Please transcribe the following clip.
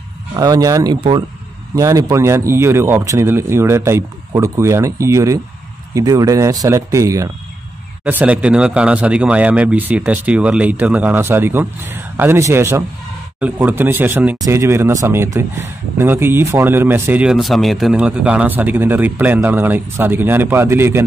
അഥവാ ഞാനിപ്പോൾ ഈ ഒരു ഓപ്ഷൻ ഇതിൽ ഇവിടെ ടൈപ്പ് കൊടുക്കുകയാണ്. ഈ ഒരു ഇത് ഇവിടെ ഞാൻ സെലക്ട് ചെയ്യുകയാണ്. ഇവിടെ സെലക്ട് നിങ്ങൾ കാണാൻ സാധിക്കും, "I am a busy, text you later" എന്ന് കാണാൻ സാധിക്കും. അതിനുശേഷം കൊടുത്തതിന് ശേഷം മെസ്സേജ് വരുന്ന സമയത്ത്, നിങ്ങൾക്ക് ഈ ഫോണിൽ ഒരു മെസ്സേജ് വരുന്ന സമയത്ത് നിങ്ങൾക്ക് കാണാൻ സാധിക്കും, ഇതിന്റെ റിപ്ലൈ എന്താണെന്ന് കാണാൻ സാധിക്കും. ഞാനിപ്പോൾ അതിലേക്ക്.